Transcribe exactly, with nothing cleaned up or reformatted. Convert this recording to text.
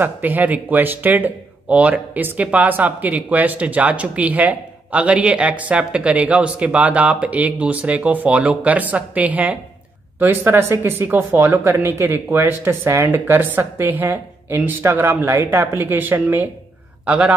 सकते हैं रिक्वेस्टेड, और इसके पास आपकी रिक्वेस्ट जा चुकी है। अगर ये एक्सेप्ट करेगा उसके बाद आप एक दूसरे को फॉलो कर सकते हैं। तो इस तरह से किसी को फॉलो करने की रिक्वेस्ट सेंड कर सकते हैं Instagram light application में। अगर।